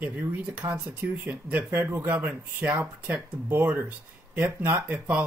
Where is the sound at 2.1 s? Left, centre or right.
Right.